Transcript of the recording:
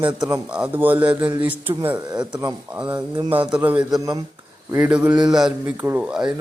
എത്തണം, അതുപോലെ തന്നെ ലിസ്റ്റും എത്തണം. അതെങ്കിൽ മാത്രമേ വിതരണം വീടുകളിൽ ആരംഭിക്കുള്ളൂ. അതിന്.